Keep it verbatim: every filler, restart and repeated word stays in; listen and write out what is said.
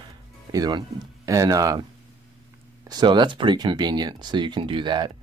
Either one. And uh, so that's pretty convenient, so you can do that.